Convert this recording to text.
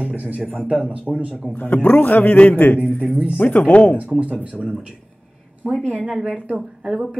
Presencia de fantasmas. Hoy nos acompaña Bruja vidente. Luisa Muito bom. Cárdenas. ¿Cómo está, Luisa? Buenas noches. Muy bien, Alberto. Algo.